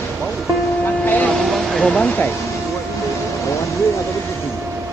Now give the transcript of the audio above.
Bau. Bangkai. Bau bangkai. Buat ini. Oh, one way ataupun TV.